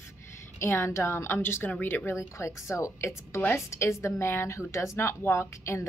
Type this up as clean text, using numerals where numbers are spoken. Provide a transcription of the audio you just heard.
And I'm just going to read it really quick. So it's, blessed is the man who does not walk in the